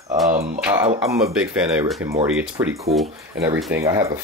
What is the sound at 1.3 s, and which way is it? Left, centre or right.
Speech, centre.